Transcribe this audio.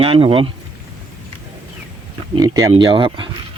งานครับผม มีแต้มเดียวครับ